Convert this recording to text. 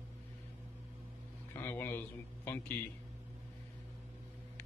Kind of one of those funky.